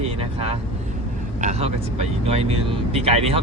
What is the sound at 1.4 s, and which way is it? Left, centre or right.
Speech, centre.